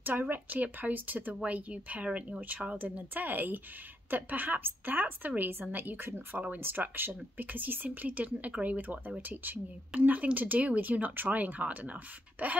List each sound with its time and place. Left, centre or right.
0.0 s speech: right